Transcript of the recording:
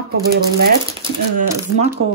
Маковий рулет з маковим.